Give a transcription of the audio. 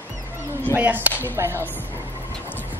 Oh yeah, leave my house.